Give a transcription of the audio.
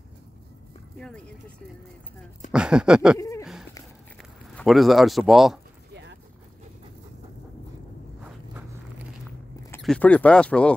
You're only interested in this, huh? What is that? Oh, just a ball? Yeah. She's pretty fast for a little